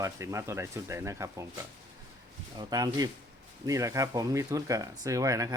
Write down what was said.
ว่าสิมาตัวใดชุดใดนะครับ ผมก็ เอาตามที่ นี่แหละครับ ผมมีทุนก็ซื้อไว้นะครับ